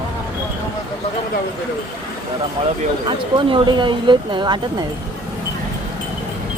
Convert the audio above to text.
जरा मळब येऊ. आज कोण एवढे इलेत नाही वाटत नाही.